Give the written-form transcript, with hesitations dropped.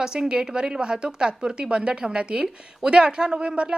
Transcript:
Crossing गेटवरील वाहतूक तात्पुरती बंद ठेवण्यात येईल. उद्या 18 नोव्हेंबरला.